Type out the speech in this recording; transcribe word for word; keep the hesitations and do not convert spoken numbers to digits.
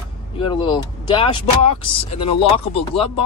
You got a little dash box and then a lockable glove box.